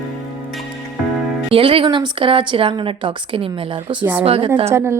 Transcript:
ಎಲ್ರಿಗೂ ನಮಸ್ಕಾರ. ಚಿರಾಂಗಣ ಟಾಕ್ಸ್ಗೆ ನಿಮ್ಮೆಲ್ಲರಿಗೂ ಸುಸ್ವಾಗತ. ಚಾನಲ್.